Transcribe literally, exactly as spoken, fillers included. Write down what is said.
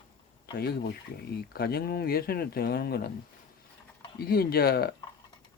자, 여기 보십시오. 이 가정용 예선으로 들어가는 거는 이게 이제.